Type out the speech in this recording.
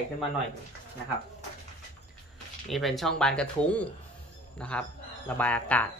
ขึ้นมาหน่อยนะครับ นี่เป็นช่องบานกระทุ้ง นะครับ ระบายอากาศ